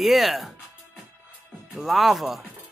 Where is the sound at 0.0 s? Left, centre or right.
Centre.